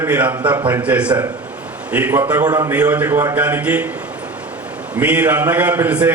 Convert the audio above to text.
మీరంతా పనిచేశారు. ఈ కొత్తగూడెం నియోజకవర్గానికి మీరన్నగా పిలిచే.